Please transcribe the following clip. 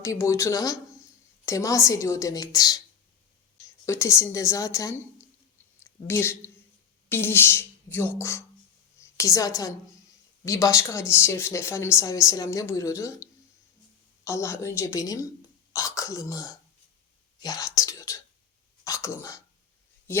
Boyutuna temas ediyor demektir. Ötesinde zaten bir biliş yok. Ki zaten bir başka hadis-i şerifinde Efendimiz sallallahu aleyhi ve sellem ne buyuruyordu? Allah önce benim aklımı yarattı diyordu. Aklımı.